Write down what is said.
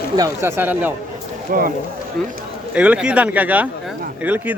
দাও চাচারা দাও। এগুলো কি ধান কাকা? এগুলো কি?